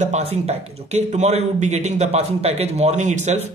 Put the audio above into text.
The passing package. Okay, tomorrow you would be getting the passing package morning itself.